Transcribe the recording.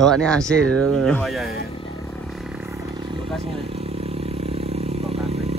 Gawakne AC. Iya wayahe. Bekas ngene.